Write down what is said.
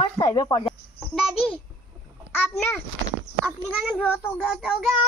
दादी आप ना अपनी गाना बहुत हो गया।